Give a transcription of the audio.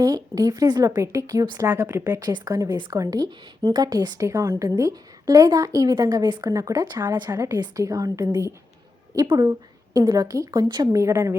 Deep ఫ్రీజ్లో పెట్టి cubes లాగా prepare చేసుకొని వేసుకోండి, ఇంకా టేస్టీగా ఉంటుంది. లేదా ఈ విధంగా వేసుకున్నా కూడా చాలా చాలా టేస్టీగా ఉంటుంది. ఇప్పుడు ఇందులోకి కొంచెం మీగడను.